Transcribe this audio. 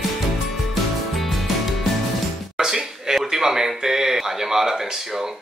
Pues sí, últimamente ha llamado la atención.